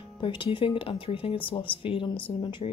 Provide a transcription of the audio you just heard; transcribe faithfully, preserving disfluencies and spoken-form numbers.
Both two-fingered and three-fingered sloths feed on the cinnamon tree.